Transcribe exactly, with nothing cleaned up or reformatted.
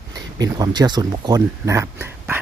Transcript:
เป็นความเชื่อส่วนบุคคลนะครับไป